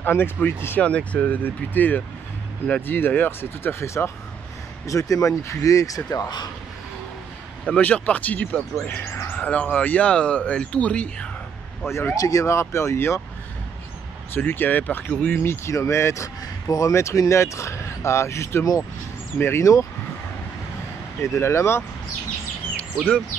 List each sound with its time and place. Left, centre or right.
0.0 s speech: left
0.8 s speech: centre; by 4.1 s left
4.8 s speech: left
7.6 s speech: centre
8.7 s speech: left
9.4 s speech: centre
11.8 s speech: left
12.2 s speech: left
14.3 s speech: left
15.3 s speech: left
16.6 s speech: left
16.9 s speech: left
21.2 s speech: left